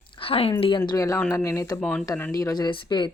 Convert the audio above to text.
Hi అండి, అందరూ ఎలా ఉన్నారు? నేనైతే బాగుంటానండి. ఈరోజు రెసిపీ అయితే